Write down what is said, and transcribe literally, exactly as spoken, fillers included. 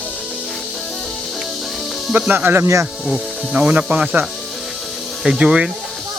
Ba't na alam niya? Oh, nauna pa nga sa kay Joel.